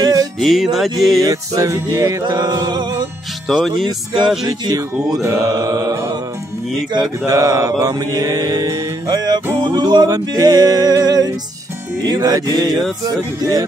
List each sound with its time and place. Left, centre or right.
0.0 s music: right
0.4 s music: centre
1.2 s music: right
2.2 s music: right
3.4 s music: centre
4.5 s music: right
7.2 s music: right